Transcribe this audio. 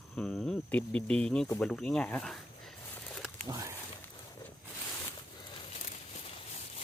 ติดดีๆงี้ก็บรรลุง่ายๆฮะ